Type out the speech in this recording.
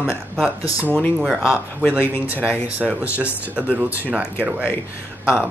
But this morning we're up, we're leaving today, so it was just a little two-night getaway.